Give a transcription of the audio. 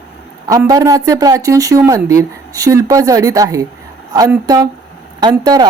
अंबरनाथचे प्राचीन शिवमंदिर शिल्पजडित आहे. अंतरा.